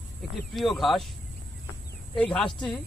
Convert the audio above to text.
একটি প্রিয় ঘাস। এই ঘাসটি